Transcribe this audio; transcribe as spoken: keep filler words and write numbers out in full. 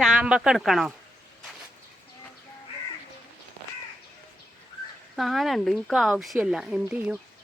ചാമ്പക്ക എടുക്കണോ? സാധനമുണ്ട്, എനിക്ക് ആവശ്യമല്ല. എന്ത് ചെയ്യും?